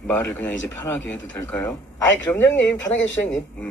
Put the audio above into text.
말을 그냥 이제 편하게 해도 될까요? 아이, 그럼 형님, 편하게 해주세요, 형님.